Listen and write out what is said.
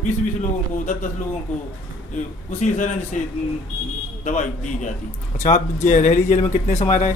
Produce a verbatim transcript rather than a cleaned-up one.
बीस बीस लोगों को, दस दस लोगों को उसी सिरिंज से दवाई दी जाती। अच्छा, आप रहली जेल में कितने समय रहे?